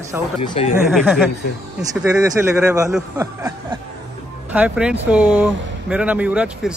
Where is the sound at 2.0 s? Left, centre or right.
Centre.